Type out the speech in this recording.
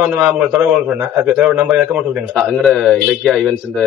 வந்து உங்கள் தொடர்பு சொன்னா அதுக்கு தேவை நம்பர் இலக்கமா சொல்றீங்க. எங்கட இலக்கியா ஈவெண்ட்ஸ் இந்த.